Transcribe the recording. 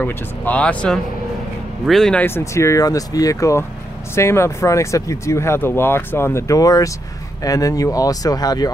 Which is awesome. Really nice interior on this vehicle. Same up front, except you do have the locks on the doors. And then you also have your